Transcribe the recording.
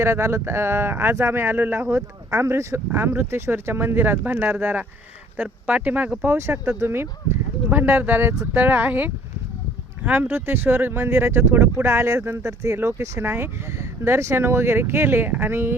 मंदिरात आलो. आज आम्ही आलेलो आहोत अमृतेश्वरच्या मंदिरात भंडारदरा. तर पाठीमागं पाहू शकता तुम्ही, भंडारदऱ्याचं तळ आहे. अमृतेश्वर मंदिराच्या थोडं पुढं आल्यानंतरचे हे लोकेशन आहे. दर्शन वगैरे केले आणि.